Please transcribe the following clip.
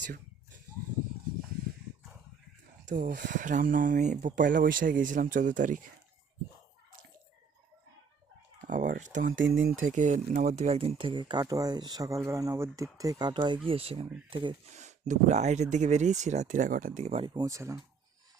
তো রামনবমী পয়লা বৈশাখে গিয়েছিলাম 14 তারিখ। আবার তখন 3 দিন থেকে নবদ্বীপ, একদিন থেকে কাটোয়ায়, সকালবেলা নবদ্বীপ থেকে কাটোয়ায় গিয়ে সেখান থেকে দুপুর 2:30টার দিকে বেরিয়েছি, রাত্রির 11টার দিকে বাড়ি পৌঁছালাম।